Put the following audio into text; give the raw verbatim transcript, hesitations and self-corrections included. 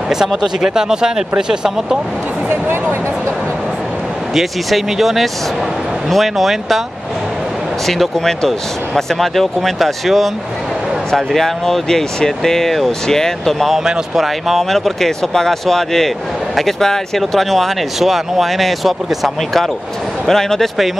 Esta motocicleta, ¿no saben el precio de esta moto? dieciséis mil novecientos noventa sin documentos. dieciséis millones novecientos noventa sin documentos. Más temas de documentación, saldrían unos diecisiete doscientos más o menos, por ahí más o menos, porque esto paga S O A de... Hay que esperar a ver si el otro año bajan el S O A, no bajen el S O A porque está muy caro. Bueno, ahí nos despedimos.